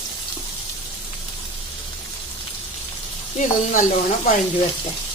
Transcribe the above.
ഇതൊന്ന് നല്ലോണം വഴണ്ടി വരട്ടെ.